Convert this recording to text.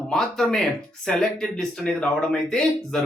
మాత్రమే selected list అనేది రావడం అయితే జరుగుతుంది.